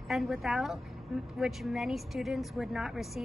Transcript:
And without which many students would not receive.